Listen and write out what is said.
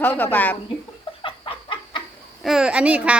เขาก็บาป เออ อันนี้ค่ะ